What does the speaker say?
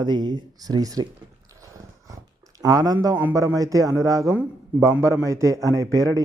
అది శ్రీశ్రీ. ఆనందం అంబరమైతే అనురాగం బంబరమైతే అనే పేరడి.